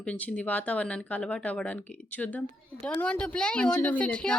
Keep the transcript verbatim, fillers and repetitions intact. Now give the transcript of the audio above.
అనిపించింది వాతావరణానికి అలవాటు అవ్వడానికి. చూద్దాం. Don't want to play? You want to sit here?